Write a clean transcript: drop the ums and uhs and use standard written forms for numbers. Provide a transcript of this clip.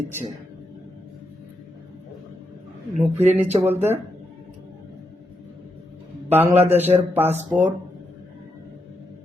নিচ্ছে। মুখ ফিরিয়ে নিচ্ছে বলতে বাংলাদেশের পাসপোর্ট।